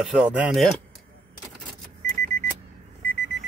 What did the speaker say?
Fell down there.